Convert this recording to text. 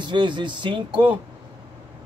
Vezes 5.